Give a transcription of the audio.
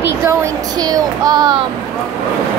Be going to.